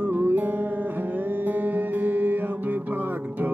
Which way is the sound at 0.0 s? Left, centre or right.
Right.